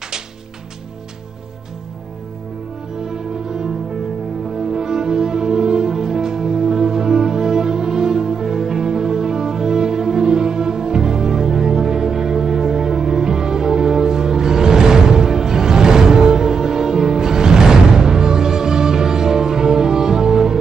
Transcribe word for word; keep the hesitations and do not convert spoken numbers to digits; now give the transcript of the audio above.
(no speech)